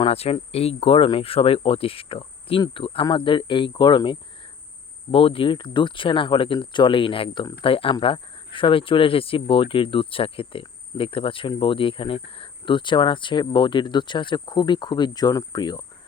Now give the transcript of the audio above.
আছেন? এই গরমে সবাই অতিষ্ঠ, কিন্তু আমাদের এই গরমে বৌদির দুধ চা না হলে কিন্তু চলেই না একদম। তাই আমরা সবাই চলে এসেছি বৌদির দুধ চা খেতে। দেখতে পাচ্ছেন বৌদি এখানে দুধ চা বানাচ্ছে। বৌদির দুধ চা হচ্ছে খুবই খুবই জনপ্রিয়।